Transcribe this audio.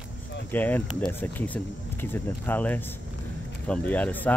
Again, there's a Kensington Palace from the other side.